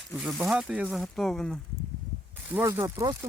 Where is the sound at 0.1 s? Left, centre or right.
Centre.